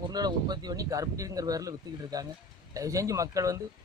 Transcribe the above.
பொருள்களை உற்பத்தி பண்ணி கருப்பட்டிங்கிற பேரில் விற்றுக்கிட்டு இருக்காங்க. தயவு செஞ்சு மக்கள் வந்து